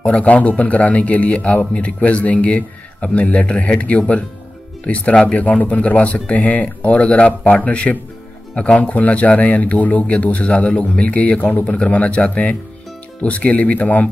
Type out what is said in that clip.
और account open कराने के लिए आप अपनी रिक्वेस्ट देंगे अपने लेटर हेड के ऊपर। तो इस तरह आप ये अकाउंट ओपन करवा सकते हैं। और अगर आप पार्टनरशिप अकाउंट खोलना चाह रहे हैं, यानी दो लोग या दो से ज़्यादा लोग मिलकर ही अकाउंट ओपन करवाना चाहते हैं, तो उसके लिए भी तमाम।